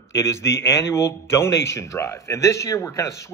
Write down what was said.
It is the annual donation drive. And this year we're kind of